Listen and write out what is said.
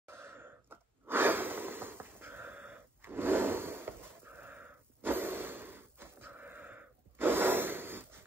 (no speech)